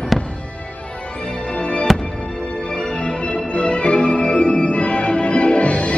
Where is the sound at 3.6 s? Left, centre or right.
Left.